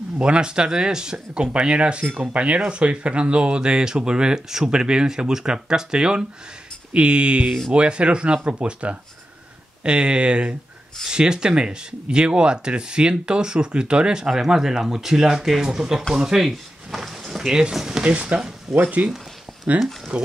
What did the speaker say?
Buenas tardes, compañeras y compañeros. Soy Fernando de Supervivencia Bushcraft Castellón y voy a haceros una propuesta. Si este mes llego a 300 suscriptores, además de la mochila que vosotros conocéis, que es esta, Wachi, ¿eh?